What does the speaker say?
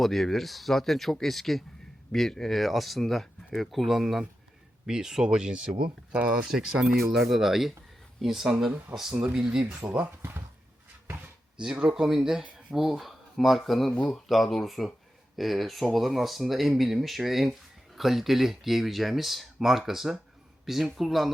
Diyebiliriz. Zaten çok eski bir aslında kullanılan bir soba cinsi bu. Ta 80'li yıllarda dahi insanların aslında bildiği bir soba. Zibrokomin de bu markanın, bu daha doğrusu sobaların aslında en bilinmiş ve en kaliteli diyebileceğimiz markası. Bizim kullandığımız